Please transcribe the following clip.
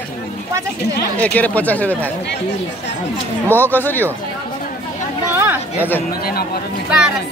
ए के अरे 50 रुपियाँ फाक। मह कसरी हो? हजुर।